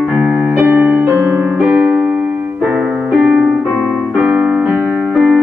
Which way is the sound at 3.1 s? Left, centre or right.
Centre.